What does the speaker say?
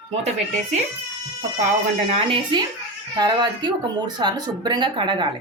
మూత పెట్టేసి ఒక పావు గంట నానేసి తర్వాతకి ఒక 3 సార్లు శుభ్రంగా కడగాలి.